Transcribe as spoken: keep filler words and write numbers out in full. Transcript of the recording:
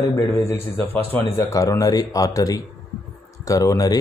Blood vessels is the first one is the coronary artery, coronary.